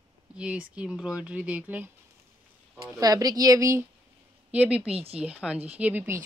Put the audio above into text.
ये इसकी एम्ब्रॉयडरी देख लें। फैब्रिक ये भी पीच ही है। हाँ जी, ये भी पीच।